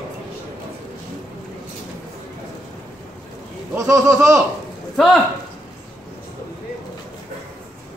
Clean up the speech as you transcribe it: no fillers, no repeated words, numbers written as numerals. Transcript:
そうそうそうそう。さあ。